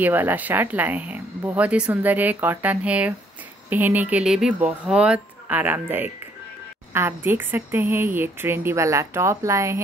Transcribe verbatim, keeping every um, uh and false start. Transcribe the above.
ये वाला शर्ट लाए हैं, बहुत ही सुंदर है, कॉटन है, पहनने के लिए भी बहुत आरामदायक। आप देख सकते हैं ये ट्रेंडी वाला टॉप लाए हैं।